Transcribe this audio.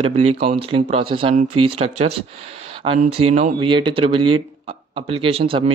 EEE counseling process and fee structures. And see now VITEEE application submission.